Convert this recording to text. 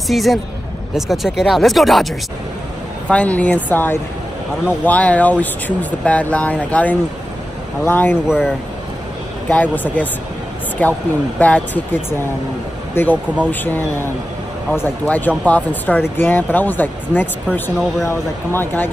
Season. Let's go check it out. Let's go Dodgers! Finally inside. I don't know why I always choose the bad line. I got in a line where the guy was, I guess, scalping bad tickets and big old commotion, and I was like, do I jump off and start again? But I was like the next person over. I was like, come on, can I